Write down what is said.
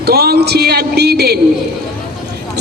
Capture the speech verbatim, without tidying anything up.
กองเชียร์ดีเด่น